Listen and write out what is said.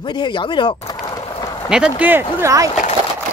Phải theo dõi mới được. Nè tên kia, đứng lại.